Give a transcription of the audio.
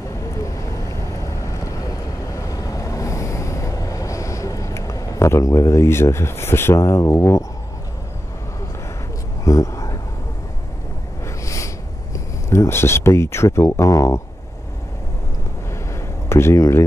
I don't know whether these are for sale or what. But that's the Speed Triple R. Presumably.